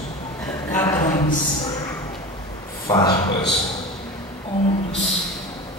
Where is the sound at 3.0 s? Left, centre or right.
Left.